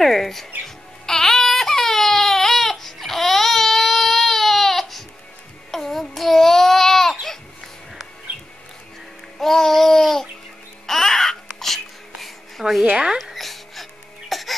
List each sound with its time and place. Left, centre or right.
0.0 s speech: centre
0.7 s music: centre
5.7 s babbling: centre
9.4 s a sound: centre
10.9 s music: centre
12.9 s speech: right
13.2 s a sound: centre
14.3 s music: centre